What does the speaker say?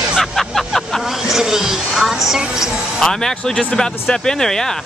Going to the concert? I'm actually just about to step in there, yeah.